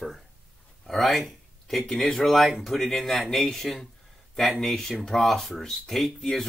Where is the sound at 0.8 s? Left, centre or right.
Centre.